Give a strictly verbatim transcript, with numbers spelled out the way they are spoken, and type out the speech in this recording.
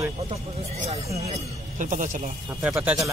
फिर पता चला। हाँ, फिर पता चला।